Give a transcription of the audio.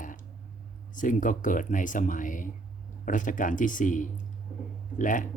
8 ซึ่งก็เกิดในสมัย รัชกาลที่ 4 และ